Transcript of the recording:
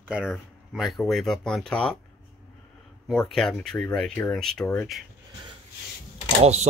Got our microwave up on top. More cabinetry right here in storage. Also.